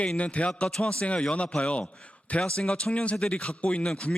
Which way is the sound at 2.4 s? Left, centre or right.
Centre.